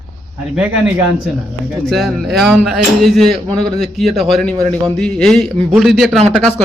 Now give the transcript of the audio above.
আরে মেকানিক আনছে না, মেকানিক। বুঝছেন? এখন এই যে মনে করেন যে কি একটা হয়রানি ময়রানি গন্ধি, এই ভোল্টেজ দিয়ে একটা আমারটা কাজ করে।